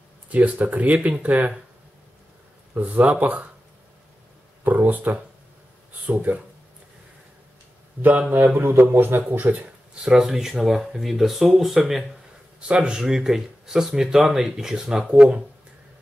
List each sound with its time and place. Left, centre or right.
0.3 s speech: right
2.7 s speech: right
4.6 s speech: right
8.0 s speech: right
8.5 s a man's voice: right
10.0 s speech: centre
12.5 s speech: centre